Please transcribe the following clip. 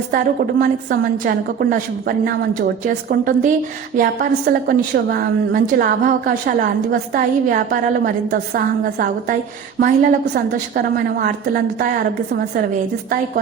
కుటుంబానికి సంబంధించి అనుకోకుండా శుభ పరిణామం చోటు చేసుకుంటుంది. వ్యాపారస్తులకు కొన్ని మంచి లాభావకాశాలు అంది వస్తాయి. వ్యాపారాలు మరింత ఉత్సాహంగా సాగుతాయి. మహిళలకు సంతోషకరమైన వార్తలు అందుతాయి. ఆరోగ్య సమస్యలు వేధిస్తాయి.